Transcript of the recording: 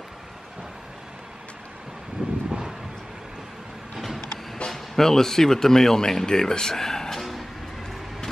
Well, let's see what the mailman gave us.